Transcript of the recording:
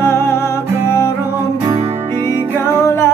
Karon ikaw.